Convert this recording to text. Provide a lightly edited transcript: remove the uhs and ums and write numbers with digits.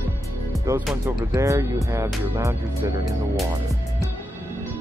Those ones over there, you have your loungers that are in the water.